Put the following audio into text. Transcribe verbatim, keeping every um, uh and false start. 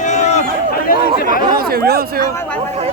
위험하세요, 위험하세요.